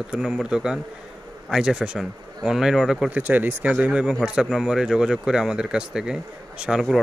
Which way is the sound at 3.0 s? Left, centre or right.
Right.